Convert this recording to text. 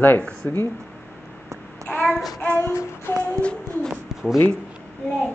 Lake 쓰기? L-A-K-E. 소리? Lake.